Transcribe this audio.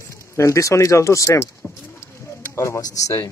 And this one is also same. Almost the same.